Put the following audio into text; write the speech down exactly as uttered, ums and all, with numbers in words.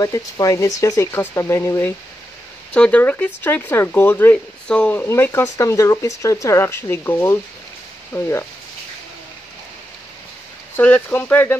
But it's fine. It's just a custom anyway. So the rookie stripes are gold, right? So in my custom, the rookie stripes are actually gold. Oh yeah. So let's compare them.